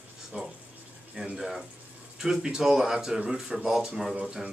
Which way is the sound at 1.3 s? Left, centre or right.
Centre.